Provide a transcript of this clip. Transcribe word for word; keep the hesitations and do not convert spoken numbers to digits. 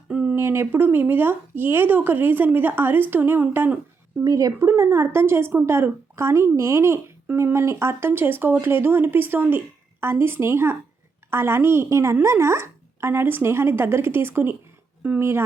నేనెప్పుడు మీ మీద ఏదో ఒక రీజన్ మీద అరుస్తూనే ఉంటాను. మీరెప్పుడు నన్ను అర్థం చేసుకుంటారు, కానీ నేనే మిమ్మల్ని అర్థం చేసుకోవట్లేదు అనిపిస్తోంది అంది స్నేహ. అలాని నేను అన్నానా అన్నాడు స్నేహాని దగ్గరికి తీసుకుని. మీరు.